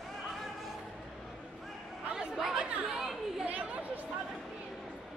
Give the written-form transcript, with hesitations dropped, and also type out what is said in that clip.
Ajde, kreni, ne možeš sada.